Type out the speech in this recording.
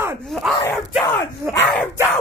I am done! I am done!